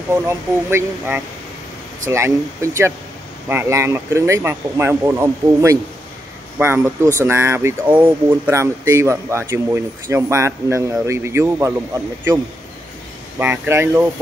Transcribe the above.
ប្អូនអ៊ំពូមីងបាទស្រឡាញ់ពេញចិត្តបាទឡានមួយគ្រឿងនេះបាទពុកម៉ែបងប្អូនអ៊ំពូមីងបាទមកទស្សនាវីដេអូ4 5នាទីបាទជាមួយនឹងខ្ញុំបាទនឹង review បាទលំអិតមួយជុំបាទក្រែងលោ។